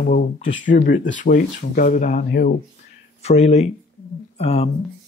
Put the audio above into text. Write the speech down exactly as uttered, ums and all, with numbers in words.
We'll distribute the sweets from Govardhan Hill freely. Um,